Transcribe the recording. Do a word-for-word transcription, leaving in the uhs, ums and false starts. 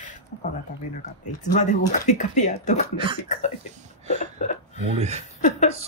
パパが食べなかった。いつまでもカリカリやっとこないかい。俺。